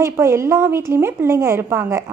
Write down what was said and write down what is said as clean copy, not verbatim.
இப்போ எல்லா வீட்லேயுமே பிள்ளைங்க இருப்பாங்க.